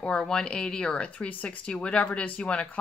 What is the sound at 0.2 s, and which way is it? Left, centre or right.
Speech, centre.